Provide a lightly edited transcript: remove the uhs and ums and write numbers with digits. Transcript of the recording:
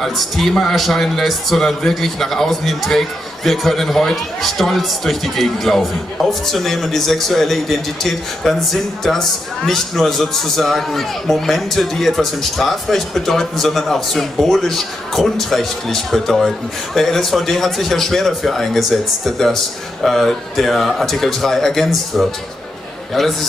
Als Thema erscheinen lässt, sondern wirklich nach außen hin trägt. Wir können heute stolz durch die Gegend laufen. Aufzunehmen, die sexuelle Identität, dann sind das nicht nur sozusagen Momente, die etwas im Strafrecht bedeuten, sondern auch symbolisch grundrechtlich bedeuten. Der LSVD hat sich ja schwer dafür eingesetzt, dass der Artikel 3 ergänzt wird. Ja, das ist